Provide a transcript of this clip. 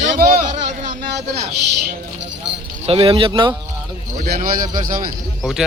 స్వామి, ఏం చెప్పినావు? 1.80 చెప్పారు స్వామి. ఒకటి.